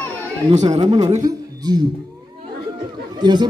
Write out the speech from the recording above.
Nos agarramos la oreja y hacemos.